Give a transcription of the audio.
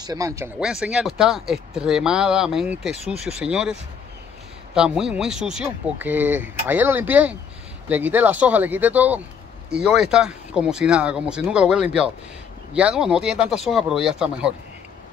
Se manchan. Les voy a enseñar. Está extremadamente sucio, señores. Está muy, muy sucio porque ayer lo limpié, le quité las hojas, le quité todo y hoy está como si nada, como si nunca lo hubiera limpiado. Ya no tiene tantas hojas, pero ya está mejor.